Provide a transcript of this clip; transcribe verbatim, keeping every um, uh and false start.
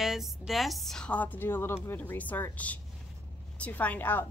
Is this? I'll have to do a little bit of research to find out.